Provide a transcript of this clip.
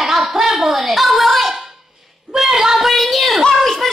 I'll put a bullet in. Oh, will it? We're longer than you. What are we supposed